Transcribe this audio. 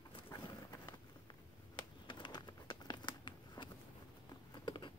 (no speech)